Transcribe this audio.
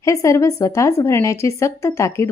हे सर्व स्वतःच भरण्याची सक्त ताकीद.